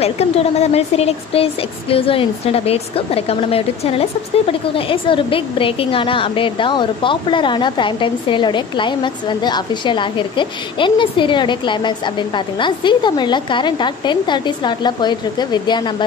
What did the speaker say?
Welcome to நம்ம Tamil serial express. Exclusive instant அப்டேட்ஸ்க்கு மறக்காம நம்ம யூடியூப் சேனலை சப்ஸ்கிரைப் பண்ணிக்கோங்க. எஸ், ஒரு பிக் பிரேக்கிங்கான அப்டேட் தான். ஒரு பாப்புலரான பிரைம் டைம் சீரியலோடைய கிளைமேக்ஸ் வந்து அஃபிஷியல் ஆகியிருக்கு. என்ன சீரியலோடைய கிளைமேக்ஸ் அப்படின்னு பார்த்தீங்கன்னா, ஜீ தமிழில் கரண்ட்டாக 10:30 ஸ்லாட்டில் போயிட்டுருக்கு வித்யா நம்பர்.